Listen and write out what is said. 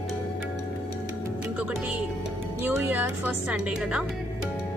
ఇంకొకటి new year first Sunday కదా.